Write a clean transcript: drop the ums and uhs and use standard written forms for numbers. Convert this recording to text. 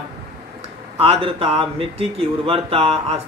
आर्द्रता, मिट्टी की उर्वरता,